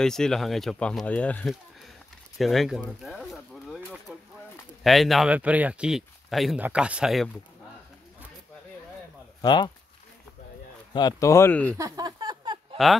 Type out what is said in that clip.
Hoy sí los han hecho pasmadear. Que vengan. Ey, no, pero aquí hay una casa, ¿Eh? ¿Ah? Atol. ¿Ah?